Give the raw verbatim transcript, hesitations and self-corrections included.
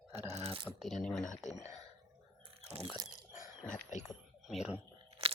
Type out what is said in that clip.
Para pag tinaniman natin ang ugat, lahat paikot meron.